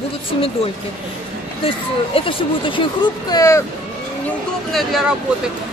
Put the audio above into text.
Будут семядольки. То есть это все будет очень хрупкое, неудобное для работы.